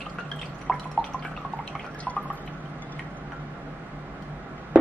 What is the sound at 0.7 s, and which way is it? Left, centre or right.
Drip, centre.